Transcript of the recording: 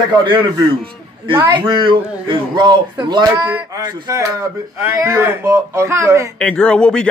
Check out the interviews. It's real, it's raw. Like it, subscribe it, build them up, uncut. And girl, what we got?